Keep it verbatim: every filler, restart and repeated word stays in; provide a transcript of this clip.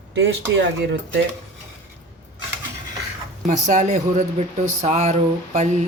ಟೇಸ್ಟಿಯಾಗಿರುತ್ತೆ. ಮಸಾಲೆ ಹುರಿದ್ಬಿಟ್ಟು ಸಾರು, ಪಲ್.